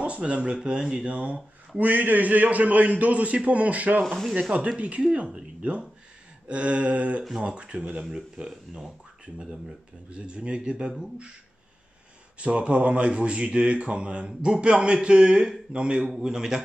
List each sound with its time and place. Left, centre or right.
0.0 s speech: right
1.0 s a man's voice: right; by 8.9 s centre
10.1 s speech: right
12.4 s speech: right